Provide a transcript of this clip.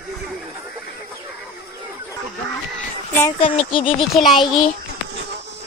Friends, अब निक्की दीदी खिलाएगी।